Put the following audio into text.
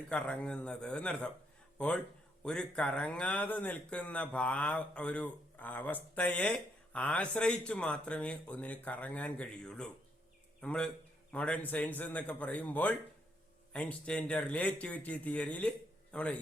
കറങ്ങുന്നത് എന്നർത്ഥം. അപ്പോൾ ഒരു കറങ്ങാതെ നിൽക്കുന്ന ഒരു അവസ്ഥയെ ആശ്രയിച്ചു മാത്രമേ ഒന്നിന് കറങ്ങാൻ കഴിയുള്ളൂ. നമ്മൾ മോഡേൺ സയൻസ് എന്നൊക്കെ പറയുമ്പോൾ ഐൻസ്റ്റൈൻ്റെ റിലേറ്റിവിറ്റി തിയറിയിൽ നമ്മൾ